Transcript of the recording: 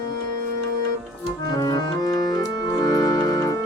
(no speech)